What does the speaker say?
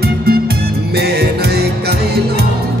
แม่ในไก่ล้อม